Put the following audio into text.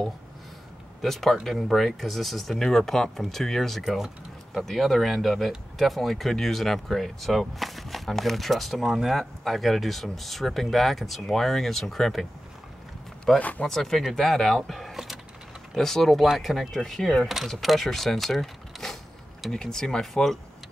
This part didn't break because this is the newer pump from 2 years ago, but the other end of it definitely could use an upgrade. So I'm going to trust them on that. I've got to do some stripping back and some wiring and some crimping. But once I figured that out, this little black connector here is a pressure sensor, and you can see my float.